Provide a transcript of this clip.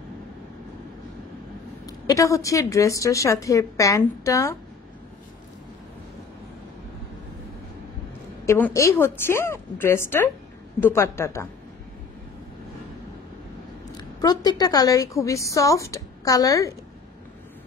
এটা হচ্ছে ড্রেসটার সাথে প্যান্টটা এবং এই হচ্ছে ড্রেসটার দুপাট্টাটা। প্রত্যেকটা কালারই খুবই সফট কালার।